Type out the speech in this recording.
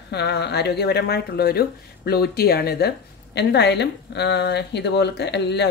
ആരോഗ്യപരമായിട്ടുള്ളൊരു blue tea ആണിത്. എന്തായാലും ഇതുപോലൊക്കെ എല്ലാവരും.